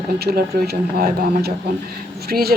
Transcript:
চুলার প্রয়োজন হয় বা আমার যখন ফ্রিজের।